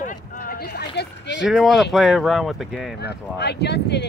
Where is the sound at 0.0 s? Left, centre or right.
Left.